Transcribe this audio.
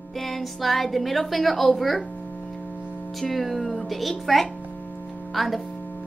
Then slide the middle finger over to the 8th fret on the